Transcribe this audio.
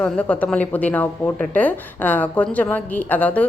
வந்து கொத்தமல்லி புதினாவை போட்டுட்டு கொஞ்சமாக கீ, அதாவது.